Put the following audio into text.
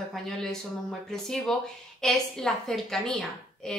Españoles somos muy expresivos, es la cercanía.